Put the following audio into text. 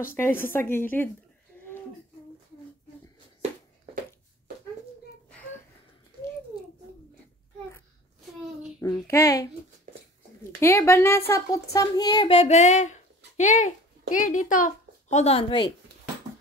Kayo sa gilid. Okay. Here, Vanessa, put some here, bebe. Here, here, dito. Hold on, wait.